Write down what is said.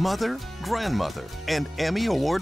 Mother, grandmother, and Emmy Award.